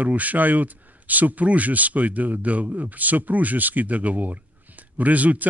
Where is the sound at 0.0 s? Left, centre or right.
Right.